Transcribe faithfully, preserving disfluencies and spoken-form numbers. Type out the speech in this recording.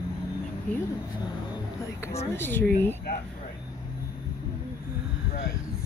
Beautiful. Like Christmas tree. That's right. Right.